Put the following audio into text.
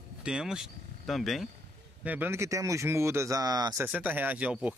Temos também. Lembrando que temos mudas a R$ 60 de alporquia.